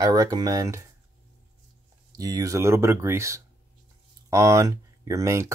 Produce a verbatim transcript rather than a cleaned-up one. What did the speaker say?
I recommend you use a little bit of grease on your main